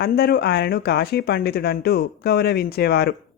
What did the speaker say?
అందరూ ఆయనను కాశీ పండితుడంటూ గౌరవించేవారు.